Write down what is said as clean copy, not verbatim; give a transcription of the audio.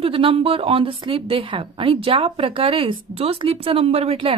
To the number on the slip they have. आणि ज्या प्रकारे जो स्लिपचा नंबर भेटलाय.